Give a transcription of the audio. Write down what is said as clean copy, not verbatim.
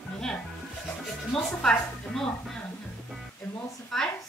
Yeah. It emulsifies.